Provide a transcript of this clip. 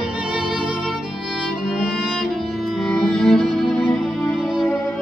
(no speech)